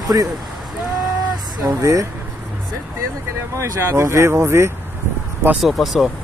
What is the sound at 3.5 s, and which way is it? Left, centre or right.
Speech, right.